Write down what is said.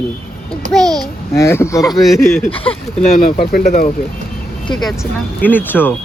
হ্যাঁ পার্পেল। না না, পার্পেলটা দাও ওকে। ঠিক আছে না। কি নিচ্ছ?